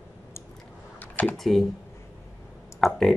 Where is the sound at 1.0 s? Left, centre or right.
Left.